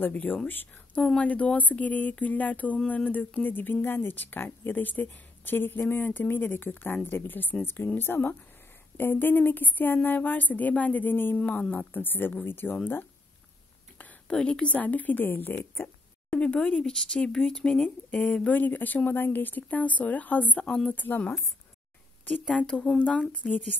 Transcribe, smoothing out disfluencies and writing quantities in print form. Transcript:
Olabiliyormuş. Normalde doğası gereği güller tohumlarını döktüğünde dibinden de çıkar ya da işte çelikleme yöntemiyle de köklendirebilirsiniz gülünüzü ama denemek isteyenler varsa diye ben de deneyimimi anlattım size bu videomda. Böyle güzel bir fide elde ettim. Tabii böyle bir çiçeği büyütmenin böyle bir aşamadan geçtikten sonra hazzı anlatılamaz. Cidden tohumdan yetiştirdiğiniz.